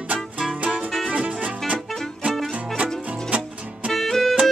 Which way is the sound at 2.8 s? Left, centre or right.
Right.